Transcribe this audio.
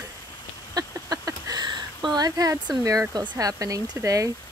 Well, I've had some miracles happening today.